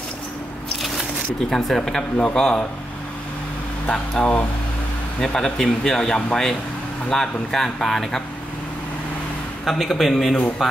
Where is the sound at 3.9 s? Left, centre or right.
Centre.